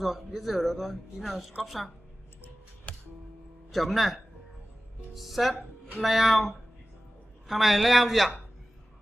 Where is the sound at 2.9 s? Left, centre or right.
Left.